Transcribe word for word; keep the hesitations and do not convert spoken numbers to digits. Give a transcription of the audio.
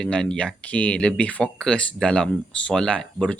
Dengan yakin, lebih fokus dalam solat.